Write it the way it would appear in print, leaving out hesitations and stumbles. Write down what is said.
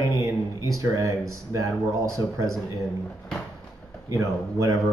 Easter eggs that were also present in, you know, whatever.